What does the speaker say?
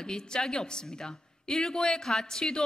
짝이 없습니다. 일고의 가치도.